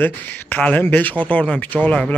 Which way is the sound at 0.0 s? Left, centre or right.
Left.